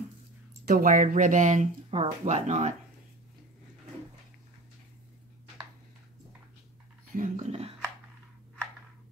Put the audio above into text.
The wired ribbon or whatnot. And I'm gonna